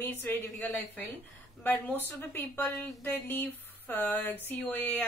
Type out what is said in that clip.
It's very difficult, I feel. But most of the people, they leave COA.